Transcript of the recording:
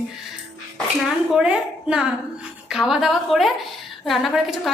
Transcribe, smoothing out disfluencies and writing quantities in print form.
স্নান করে না, খাওয়া দাওয়া করে রান্নাঘরে কিছু কাজ।